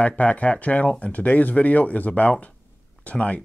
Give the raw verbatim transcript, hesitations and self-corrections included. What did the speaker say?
Backpack Hack Channel, and today's video is about tonight.